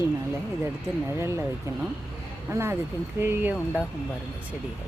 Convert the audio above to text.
அதனால் இதை எடுத்து நிழலில் வைக்கணும். ஆனால் அதுக்கு கீழே உண்டாகும் பாருங்கள் செடிகள்.